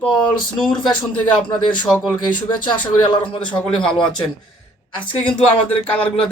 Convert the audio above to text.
নূর fashion থেকে আপনাদের সকলকে শুভেচ্ছা। আশা করি আল্লাহর রহমতে সকলে ভালো আছেন। আজকে কিন্তু আমাদের কালারগুলো।